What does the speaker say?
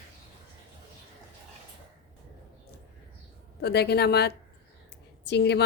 তো দেখেন আমার চিংড়ি।